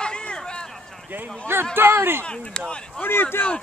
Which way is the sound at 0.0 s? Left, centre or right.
Centre.